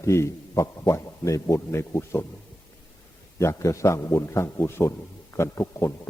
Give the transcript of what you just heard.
ที่ฝักใฝ่ในบุญในกุศล อยากจะสร้างบุญสร้างกุศลกันทุกคน